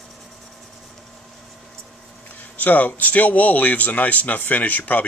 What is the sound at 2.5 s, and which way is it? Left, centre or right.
Speech, left.